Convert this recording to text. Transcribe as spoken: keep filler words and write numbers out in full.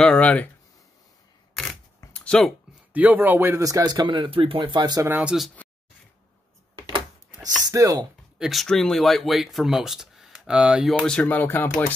Alrighty. So the overall weight of this guy's coming in at three point five seven ounces. Still extremely lightweight for most. Uh, you always hear metal complex.